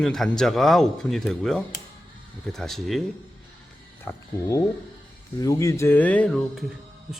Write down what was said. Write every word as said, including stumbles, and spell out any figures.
단자가 오픈이 되고요. 이렇게 다시 닫고, 여기 이제 이렇게.